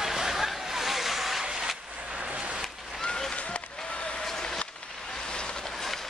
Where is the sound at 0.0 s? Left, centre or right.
Centre.